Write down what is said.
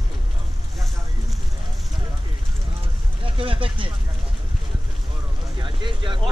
Ďakujeme pekne. Ja tiež ďakujem.